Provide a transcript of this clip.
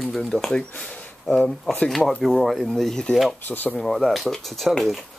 England, I think. I think it might be all right in the Alps or something like that, but to tell you,